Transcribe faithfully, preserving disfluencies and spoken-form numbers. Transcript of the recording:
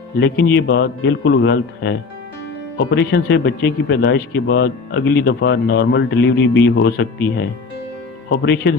लेकिन ये बात बिल्कुल गलत है। ऑपरेशन से बच्चे की पैदाइश के बाद अगली दफ़ा नॉर्मल डिलीवरी भी हो सकती है। ऑपरेशन।